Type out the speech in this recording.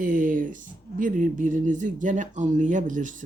Birbirinizi gene anlayabilirsiniz.